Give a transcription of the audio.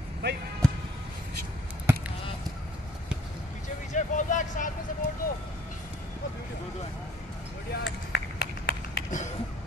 भाई पीछे पीछे फॉल बैक, साथ में सपोर्ट दो। बढ़िया।